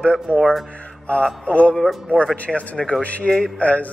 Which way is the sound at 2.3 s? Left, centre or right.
Left.